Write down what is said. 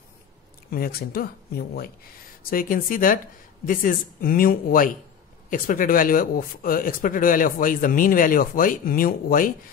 Mu x into mu y. So you can see that this is mu y. Expected value of y is the mean value of y, mu y.